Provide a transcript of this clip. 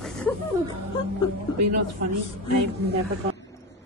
But you know what's funny? I've never gone.